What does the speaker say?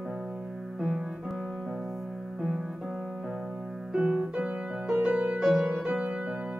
(no speech)